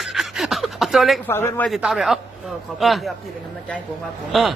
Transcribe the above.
เอาตัวเล็กฝากเพื่อนไว้ติดตามหน่อยเอา ก็ขอบคุณที่ครับที่เป็นกำลังใจให้ผมครับผม เออ